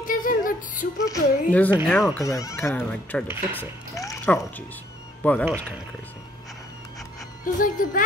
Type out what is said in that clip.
It doesn't look super blurry. It isn't now because I've kind of like tried to fix it. Oh, jeez. Whoa, that was kind of crazy. It's like the back.